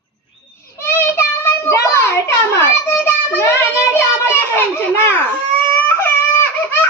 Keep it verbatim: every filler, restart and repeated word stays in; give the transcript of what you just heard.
এটা আমার। এটা আমার, এটা আমার। না না, এটা আমার জন্য এনেছে, না।